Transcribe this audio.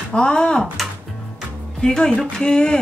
아, 얘가 이렇게.